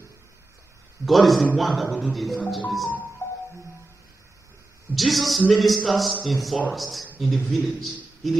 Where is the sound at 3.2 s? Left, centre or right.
Left.